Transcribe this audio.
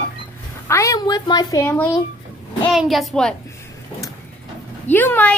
I am with my family, and guess what? You might